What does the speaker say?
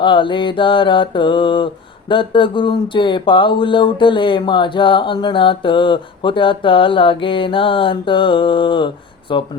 आले दारात. दत्तगुरूंचे पाऊल उठले माझ्या अंगणात, होत्याचा लागेना अंत. स्वप्न.